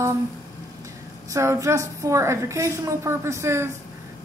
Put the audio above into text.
So just for educational purposes,